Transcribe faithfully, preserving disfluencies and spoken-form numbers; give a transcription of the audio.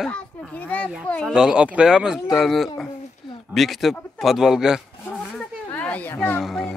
Olib qo'yamiz bittani bekitib podvalga. Ha.